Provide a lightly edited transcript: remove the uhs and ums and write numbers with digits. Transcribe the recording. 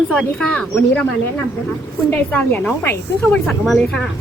สวัสดีค่ะ วันนี้เรามาแนะนำนะคะ คุณไดซาเลียน้องใหม่เพิ่งเข้าบริษัทออกมาเลยค่ะ